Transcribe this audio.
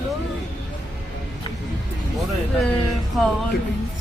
খাওয়া।